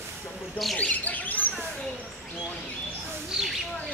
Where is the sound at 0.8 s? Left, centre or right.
Left.